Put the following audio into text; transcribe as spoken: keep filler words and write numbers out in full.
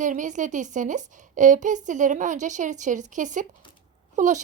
İzlediyseniz e, pestillerimi önce şerit şerit kesip rulo.